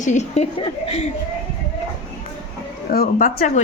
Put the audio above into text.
ও বাচ্চা।